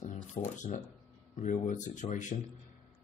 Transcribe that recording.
An unfortunate real world situation.